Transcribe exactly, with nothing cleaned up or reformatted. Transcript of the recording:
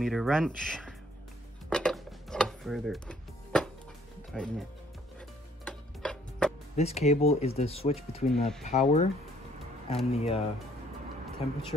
Meter wrench to further tighten it. This cable is the switch between the power and the uh, temperature.